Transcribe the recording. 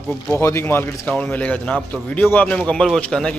आपको बहुत ही कमाल के डिस्काउंट मिलेगा जनाब। तो वीडियो को आपने मुकम्मल वॉच करना है।